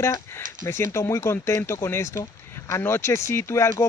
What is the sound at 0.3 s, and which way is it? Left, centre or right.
Speech, left.